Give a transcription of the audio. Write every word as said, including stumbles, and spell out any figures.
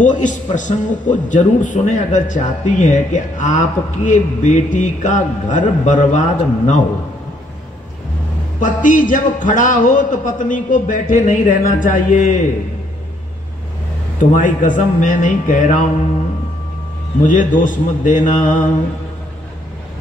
वो इस प्रसंग को जरूर सुने अगर चाहती हैं कि आपकी बेटी का घर बर्बाद न हो। पति जब खड़ा हो तो पत्नी को बैठे नहीं रहना चाहिए। तुम्हारी कसम मैं नहीं कह रहा हूं, मुझे दोष मत देना।